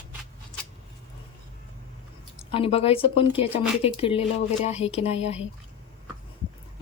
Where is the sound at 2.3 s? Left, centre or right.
Centre.